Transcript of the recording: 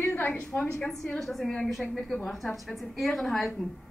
Vielen Dank, ich freue mich ganz tierisch, dass ihr mir ein Geschenk mitgebracht habt. Ich werde es in Ehren halten.